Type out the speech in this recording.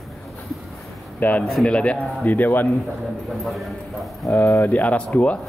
Dan sinilah dia di dewan, di aras 2.